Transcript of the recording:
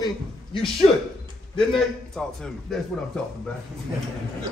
You should, didn't they? Talk to me. That's what I'm talking about.